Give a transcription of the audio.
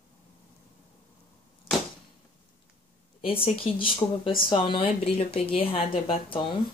Esse aqui, desculpa pessoal, não é brilho, eu peguei errado, é batom.